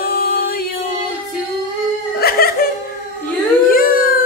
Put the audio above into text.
You. You.